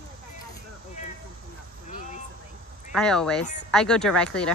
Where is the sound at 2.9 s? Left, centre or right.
Centre.